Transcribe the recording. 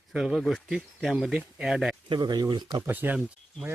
सर्व गोष्टी त्यामध्ये ॲड आहे. हे बघा, एवढी कपाशी आमची.